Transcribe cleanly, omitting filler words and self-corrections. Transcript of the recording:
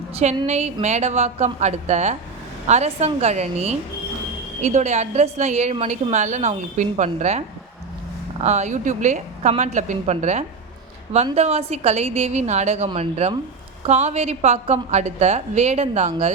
சென்னை மேடவாக்கம் அடுத்த அரசங்கழனி. இதோடைய அட்ரஸ்லாம் 7 மணிக்கு மேலே நான் உங்களுக்கு பின் பண்ணுறேன். யூடியூப்லேயே கமெண்ட்டில் பின் பண்ணுறேன். வந்தவாசி கலைதேவி நாடக மன்றம், காவேரிப்பாக்கம் அடுத்த வேடந்தாங்கல்.